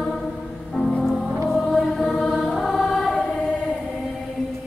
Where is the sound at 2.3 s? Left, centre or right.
Centre.